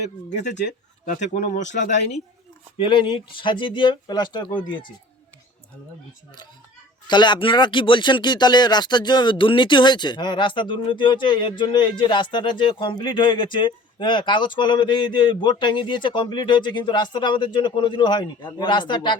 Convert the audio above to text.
গেঁথেছে, তাতে কোনো মশলা দেয়নি, প্লেন ইট সাজিয়ে দিয়ে প্লাস্টার করে দিয়েছে। তাহলে আপনারা কি বলছেন কি তাহলে রাস্তার জন্য দুর্নীতি হয়েছে? হ্যাঁ, রাস্তা দুর্নীতি হয়েছে। এর জন্য এই যে রাস্তাটা যে কমপ্লিট হয়ে গেছে, হ্যাঁ, কাগজ কলমে দিয়ে দিয়ে বোর্ড টাঙিয়ে দিয়েছে, কমপ্লিট হয়েছে, কিন্তু রাস্তাটা আমাদের জন্য কোনোদিনও হয়নি। এই রাস্তার টাকা।